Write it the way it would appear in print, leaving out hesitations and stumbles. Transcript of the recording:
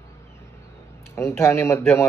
अंगठा आणि मध्यमा.